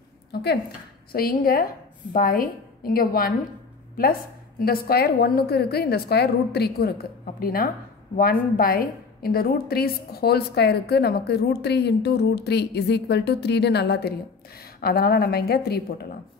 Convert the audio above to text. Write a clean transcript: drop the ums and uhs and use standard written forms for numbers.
Okay, so இங்கே by இங்கே one plus இந்த ஸ்கொயர் ஒன்றுக்கும் இருக்குது, இந்த ஸ்கொயர் ரூட் த்ரீக்கும் இருக்குது. அப்படின்னா ஒன் பை இந்த root three whole ஸ்கொயருக்கு நமக்கு root three into root three is equal to த்ரீன்னு நல்லா தெரியும். அதனால் நம்ம இங்கே த்ரீ போட்டலாம்.